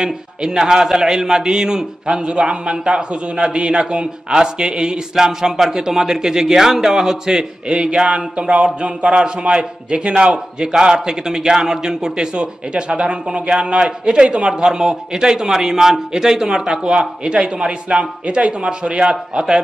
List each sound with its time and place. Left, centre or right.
0.0 s a man's voice: right
7.6 s a man's voice: right
10.7 s a man's voice: right
12.4 s a man's voice: right
19.3 s a man's voice: right